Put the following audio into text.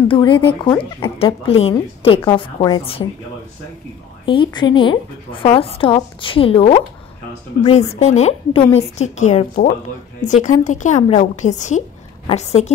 দূরে দেখুন একটা plane take off করেছে। এই ট্রেনের ফার্স্ট স্টপ ছিল ব্রিসবেনের ডোমেস্টিক এয়ারপোর্ট, যেখান থেকে আমরা উঠেছি, আর সেকেন্ড